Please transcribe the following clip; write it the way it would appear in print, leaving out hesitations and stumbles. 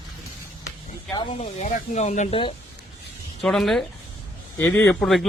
ఈ కేబుల్ ఏ రకంగా ఉందంటే చూడండి, ఇది ఎప్పుడు రెగ్యులర్.